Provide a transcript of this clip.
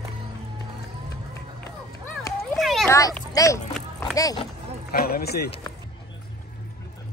Rồi, đi. Đi. Hey, let me see.